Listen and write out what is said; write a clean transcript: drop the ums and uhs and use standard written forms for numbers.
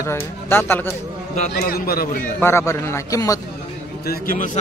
दाताला कसं? दाताला अजून बरोबर नाही. बराबर ना. किंमत? त्याची किंमत.